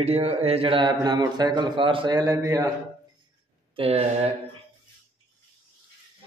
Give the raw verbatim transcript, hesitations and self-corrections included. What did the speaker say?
Video ये जड़ा अपना motorcycle for sale है पिया ते।